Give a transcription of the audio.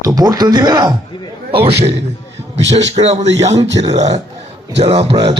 তো ভোটটা দিবে না? অবশ্যই দিবে। বিশেষ করে আমাদের ইয়াং ছেলেরা যারা আপনারা।